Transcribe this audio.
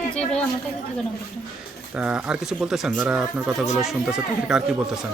জি ভাই, আমার কাছে থাকে নাম্বারটা। তা আর কিছু বলতেছেন যারা আপনার কথাগুলো শুনতেছে তাদেরকে আর কি বলতেছেন?